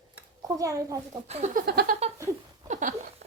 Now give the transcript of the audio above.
고기 안을 다시 덮어놨어요.